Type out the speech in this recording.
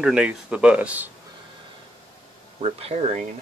Underneath the bus, repairing.